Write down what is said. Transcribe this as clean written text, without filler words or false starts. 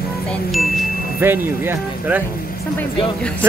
Venue. Venue, yeah. Tara. Saan ba yung venue?